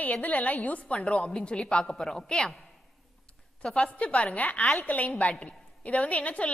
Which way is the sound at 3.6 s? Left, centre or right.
Left.